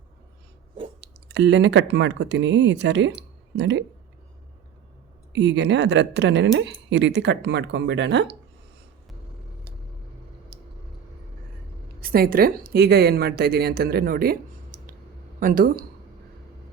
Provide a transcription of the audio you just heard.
ಅಲ್ಲೇ ಕಟ್ ಮಾಡ್ಕೋತೀನಿ ಈ ಸಾರಿ. ನೋಡಿ, ಹೀಗೇ ಅದರ ಹತ್ರನೇ ಈ ರೀತಿ ಕಟ್ ಮಾಡ್ಕೊಂಬಿಡೋಣ. ಸ್ನೇಹಿತರೆ, ಈಗ ಏನು ಮಾಡ್ತಾಯಿದ್ದೀನಿ ಅಂತಂದರೆ ನೋಡಿ, ಒಂದು